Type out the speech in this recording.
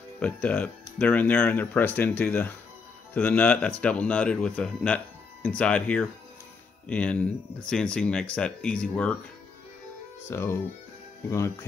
But they're in there and they're pressed into the nut. That's double nutted with a nut inside here, and the CNC makes that easy work. So we're going to